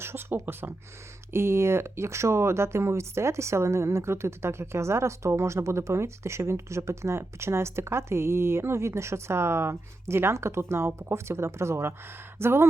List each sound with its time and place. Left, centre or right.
0.0 s speech: right